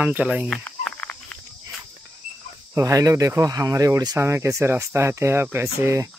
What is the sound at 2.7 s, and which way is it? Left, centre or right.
Speech, right.